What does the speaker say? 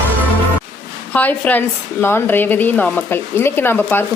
Hi friends, நான் ரேவதி நாமக்கல். இன்னைக்கு நாம் பார்க்க